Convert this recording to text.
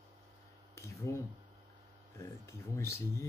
qui vont essayer.